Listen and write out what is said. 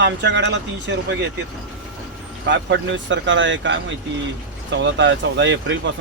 आमच्या गाड्याला 300 रुपये घेतात. काय फडणवीस सरकार आहे काय माहिती. 14 एप्रिलपासून.